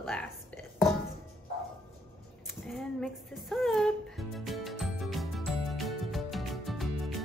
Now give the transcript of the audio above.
Last bit. And mix this up.